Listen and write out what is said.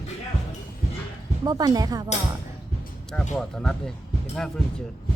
บ่ปานใดค่ะพ่อ ถ้าพ่อถนัดเลยเฮ็ดงานเฟอร์นิเจอร์